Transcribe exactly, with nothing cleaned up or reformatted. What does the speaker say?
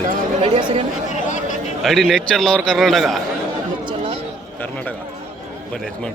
I D nature lover Karnataka. Karnataka. ಬರ್ರಿ ಯಜಮಾನ್.